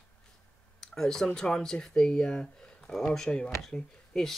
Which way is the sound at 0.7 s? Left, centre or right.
Centre.